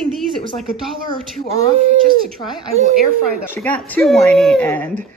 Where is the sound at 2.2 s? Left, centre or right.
Centre.